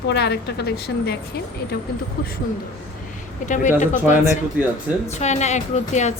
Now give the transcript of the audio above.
পরে আরেকটা কালেকশন দেখেন, এটাও কিন্তু খুব সুন্দর। এটা ওয়েটটা কত আছে? 6 আনা 1 রতি আছে। 6 আনা 1 রতি আছে।